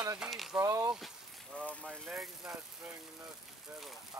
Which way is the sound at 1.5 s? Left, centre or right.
Centre.